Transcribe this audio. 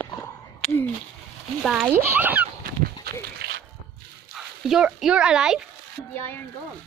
Bye. You're alive? The iron golem.